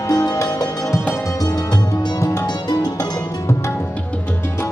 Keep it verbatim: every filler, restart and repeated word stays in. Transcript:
(no speech)